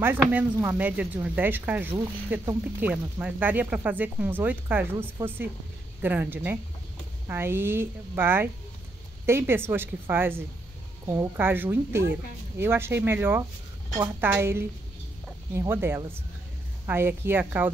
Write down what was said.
Mais ou menos uma média de uns 10 cajus, porque estão pequenos, mas daria pra fazer com uns 8 cajus se fosse grande, né? Aí vai. Tem pessoas que fazem com o caju inteiro. Eu achei melhor cortar ele em rodelas. Aí aqui a calda.